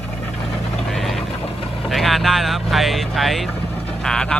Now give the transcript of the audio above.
ใช้งานได้นะครับ ใครใช้ หาทำ